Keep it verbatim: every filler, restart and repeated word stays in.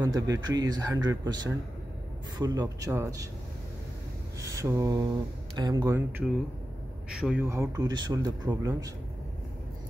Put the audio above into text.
The battery is hundred percent full of charge. So I am going to show you how to resolve the problems.